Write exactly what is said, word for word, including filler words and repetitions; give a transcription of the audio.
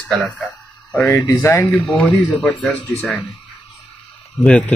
Colour का। और ये डिजाइन भी बहुत ही जबरदस्त डिजाइन है। बेहतरीन।